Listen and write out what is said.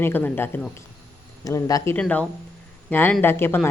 ഇങ്ങനെയൊക്കെ ഒന്ന് ഉണ്ടാക്കി നോക്കി. നിങ്ങൾ ഉണ്ടാക്കിയിട്ടുണ്ടാവും. ഞാൻ ഉണ്ടാക്കിയപ്പോൾ.